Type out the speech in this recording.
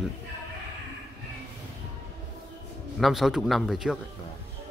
50-60 năm về trước ấy.